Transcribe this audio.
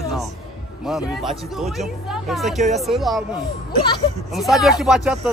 Não. Mano, me bate todinho. Eu pensei que eu ia, sei lá, mano. Eu não sabia que batia tanto.